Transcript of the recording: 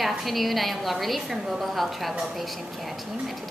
Afternoon, I am Loverly from Global Health Travel Patient Care Team, and